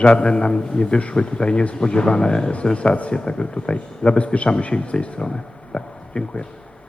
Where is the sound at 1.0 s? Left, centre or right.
Left.